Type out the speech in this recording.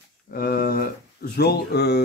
Жол.